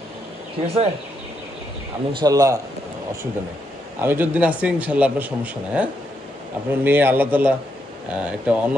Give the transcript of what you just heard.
ঠিক আছে? আমি ইনশাল্লাহ, অসুবিধা নেই, আমি যতদিন আছি ইনশাল্লাহ আপনার সমস্যা নেই। হ্যাঁ, আপনার মেয়ে আল্লাহ তাআলা একটা অন্য।